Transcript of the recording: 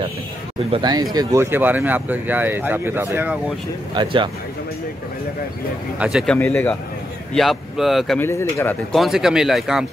कुछ बताएं इसके गोश्त के बारे में, आपका क्या है हिसाब किताब है? का गोश्त है। अच्छा अच्छा, कमेले का। ये आप कमेले से लेकर आते हैं? कौन से कमेला है? कहाँ?